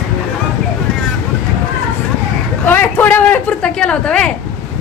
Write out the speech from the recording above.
होय, थोड्या वेळ पुरता केला होता वे.